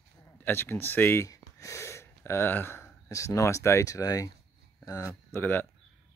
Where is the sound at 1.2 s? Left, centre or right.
Left.